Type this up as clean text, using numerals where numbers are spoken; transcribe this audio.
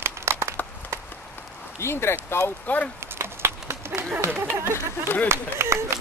Indrek Taukar.